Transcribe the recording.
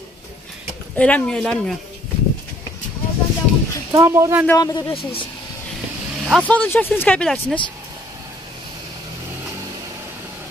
Eğlenmiyor, eğlenmiyor. Tamam, oradan devam edebilirsiniz. Asfalta düşerseniz kaybedersiniz.